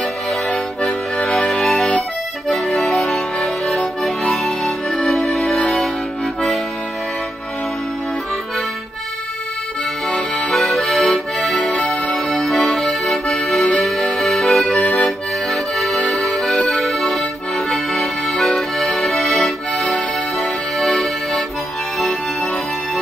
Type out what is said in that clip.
(no speech)